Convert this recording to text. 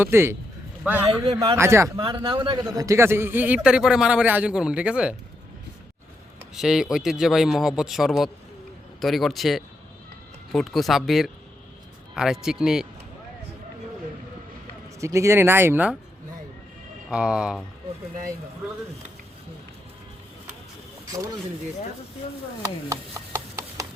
সত্যি? আচ্ছা ঠিক আছে, ইফতারি পরে মারামারি আয়োজন করবেন, ঠিক আছে? সেই ঐতিহ্যবাহী মহব্বত শরবত তৈরি করছে ফুটকু সাব্বির আর এক চিকনি, চিকনি কি জানি নাইম না? ও।